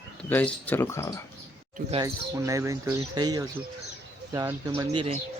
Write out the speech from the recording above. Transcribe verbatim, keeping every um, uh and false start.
તો ગાઈઝ, ચલો ખાવા. તો ગાઈઝ, હું નહીં બેન તો થઈ ગયો છું, જવાનું છે મંદિરે.